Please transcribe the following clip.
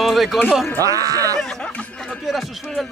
De color. Cuando quiera sufrir el